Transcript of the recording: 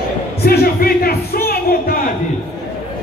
Seja feita a sua vontade.